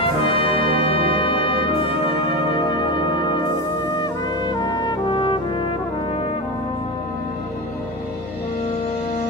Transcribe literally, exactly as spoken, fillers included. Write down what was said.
(no speech)